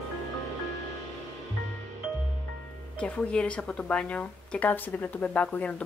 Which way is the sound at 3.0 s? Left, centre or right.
Left.